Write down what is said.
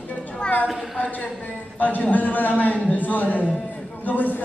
Giovanni, pace e bene. Pace e bene veramente, suore. Dove sta?